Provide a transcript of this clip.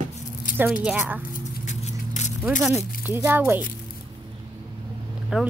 So yeah, we're gonna do that. Wait, I don't